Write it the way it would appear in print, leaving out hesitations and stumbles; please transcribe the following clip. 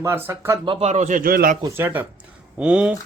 બાર સખત બપારો છે, જોઈ લો આખું સેટઅપ. હું.